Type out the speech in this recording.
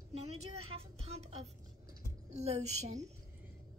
Now I'm going to do a half a pump of lotion.